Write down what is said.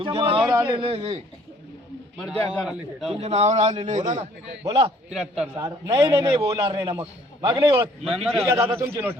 तुमच्या नावावर आलेले आहे ते. तुमच्या नावावर आलेले आहे ते. बोला. नाही नाही नाही, होणार नाही ना मग. मग नाही होत. ठीक आहे दादा, तुमची नोट.